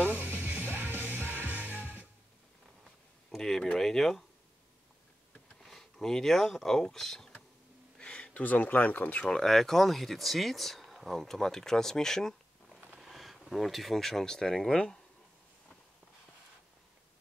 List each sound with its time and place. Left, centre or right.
0.1 s music: right
3.3 s a sound: centre
5.6 s speech: centre
8.0 s speech: centre
9.2 s speech: centre
12.8 s speech: centre